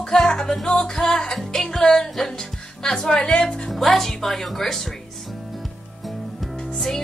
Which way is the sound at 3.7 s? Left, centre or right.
Centre.